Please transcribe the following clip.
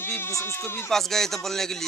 उसको भी पास गए थे बोलने के लिए।